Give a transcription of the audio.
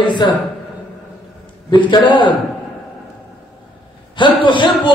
وليس بالكلام. هل تحب؟